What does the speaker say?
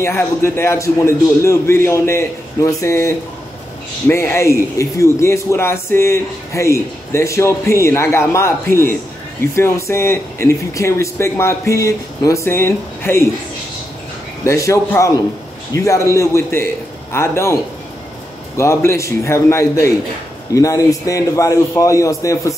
Y'all have a good day. I just want to do a little video on that. You know what I'm saying? Man, hey, if you against what I said, hey, that's your opinion. I got my opinion. You feel what I'm saying? And if you can't respect my opinion, you know what I'm saying? Hey, that's your problem. You got to live with that. I don't. God bless you. Have a nice day. United we stand, divided we fall. You don't stand for.